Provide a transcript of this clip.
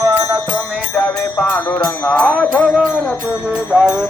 तुम्ही द्यावे पांडुरंगा. आठवण तुम्ही द्यावे.